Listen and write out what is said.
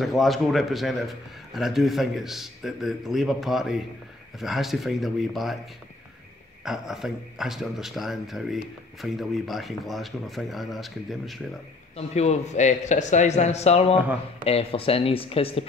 A Glasgow representative, and I do think it's that the Labour Party, if it has to find a way back, I think has to understand how to find a way back in Glasgow, and I think Anas can demonstrate that. Some people have criticised Anas Sarwar for sending these kids to